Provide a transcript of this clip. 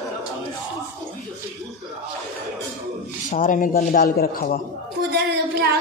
सारे में गंद डाल के रखा हुआ।